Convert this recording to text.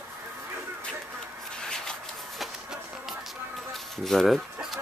Is that it?